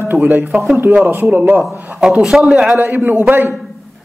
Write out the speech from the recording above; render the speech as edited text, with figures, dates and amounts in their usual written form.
إليه فقلت: يا رسول الله، أتصلي على ابن أبي؟